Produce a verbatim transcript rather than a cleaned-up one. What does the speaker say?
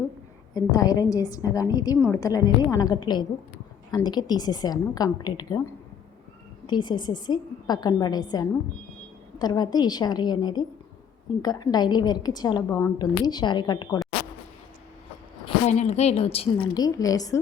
ఎంత ఐరన్ చేసినా కానీ ఇది ముడతలు అనేది అనగట్లేదు, అందుకే తీసేసాను కంప్లీట్గా. తీసేసేసి పక్కన పడేసాను. తర్వాత ఈ శారీ అనేది ఇంకా డైలీ వేర్కి చాలా బాగుంటుంది శారీ కట్టుకోవడం. ఫైనల్గా ఇలా వచ్చిందండి లేసు.